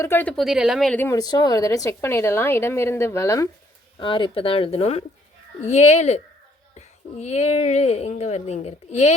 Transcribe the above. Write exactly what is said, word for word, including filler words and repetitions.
சுருக்கெழுத்து புதிர் எல்லாமே எழுதி முடிச்சோம். ஒரு தடவை செக் பண்ணிடலாம். இடமிருந்து வலம் ஆறு இப்போ தான் எழுதணும். ஏழு ஏழு எங்கே வருது? இங்கே இருக்குது. ஏ.